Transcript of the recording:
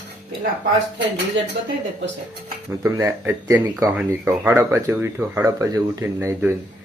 પેલા પાસ થઈને રિઝલ્ટ બતાવી દે પછી. હું તમને અત્યારની કહાની કહું. 5:30 ઉઠ્યો, 5:30 ઉઠીને નાહી ધોઈને.